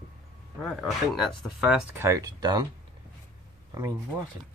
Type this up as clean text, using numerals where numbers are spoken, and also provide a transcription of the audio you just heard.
Right, I think that's the first coat done. I mean, what a